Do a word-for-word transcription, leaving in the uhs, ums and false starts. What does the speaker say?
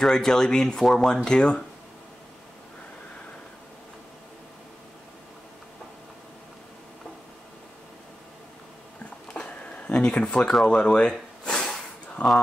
Android Jelly Bean four one two. And you can flicker all that away. Um,